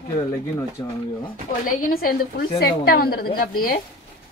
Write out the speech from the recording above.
கீழே லெகின் வச்சு வாங்கிடும். ஓ, லெகினும் சேர்ந்து ஃபுல் செட்டா வந்துருதுங்க அப்படியே.